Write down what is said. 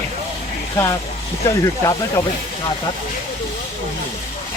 ฆ่าเจ้าถูกจับแล้วเจ้าไปฆ่าสัตว์